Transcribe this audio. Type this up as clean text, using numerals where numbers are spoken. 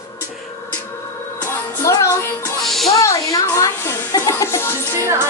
Laurel, Laurel, you're not watching. Just do the.